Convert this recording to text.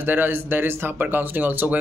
There is Thapar counseling also going.